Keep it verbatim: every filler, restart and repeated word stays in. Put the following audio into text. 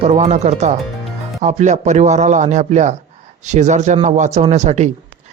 पर्वा न करता आपल्या परिवाराला आणि आपल्या शेजारच्यांना वाचवण्यासाठी.